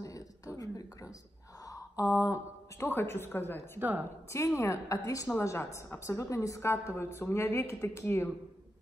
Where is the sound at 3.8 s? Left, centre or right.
Right.